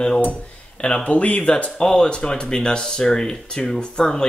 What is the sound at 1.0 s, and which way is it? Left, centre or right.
Speech, left.